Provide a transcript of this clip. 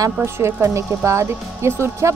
पर शेयर करने के बाद ये सुर्खियां।